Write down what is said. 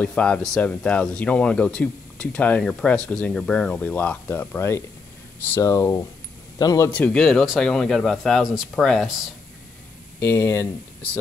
5 to 7 thousandths. You don't want to go too tight on your press because then your bearing will be locked up, right? So doesn't look too good. It looks like I only got about 1,000 press, and so.